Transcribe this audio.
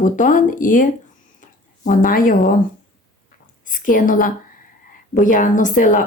Бутон, і вона його скинула, бо я носила.